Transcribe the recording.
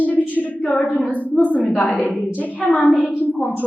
Bir çürük gördünüz, nasıl müdahale edilecek? Hemen bir hekim kontrolü.